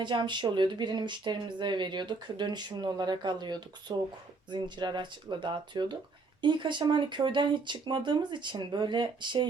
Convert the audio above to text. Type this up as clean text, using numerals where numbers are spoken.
Cam şişe oluyordu. Birini müşterimize veriyorduk. Dönüşümlü olarak alıyorduk. Soğuk zincir araçla dağıtıyorduk. İlk aşama hani köyden hiç çıkmadığımız için böyle şey.